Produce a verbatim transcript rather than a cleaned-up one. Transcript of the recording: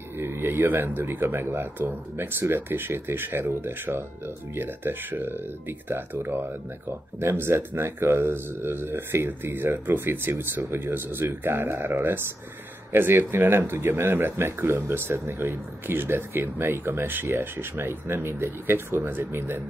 Ugye jövendőlik a megváltó megszületését, és Heródes az ügyeletes diktátora ennek a nemzetnek, az, az félti, a profécia úgy szól, hogy az, az ő kárára lesz. Ezért, mivel nem tudja, mert nem lehet megkülönböztetni, hogy kisdetként melyik a messiás és melyik nem, mindegyik egyforma, ezért minden